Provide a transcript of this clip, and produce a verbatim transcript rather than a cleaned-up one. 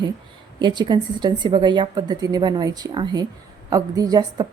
याची कन्सिस्टन्सी बघा या पद्धतीने बनवायची आहे. अगदी जास्त.